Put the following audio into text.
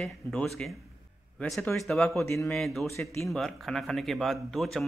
Dose के। वैसे तो इस दवा को दिन में 2 से 3 बार खाना खाने के बाद 2 चम्मच।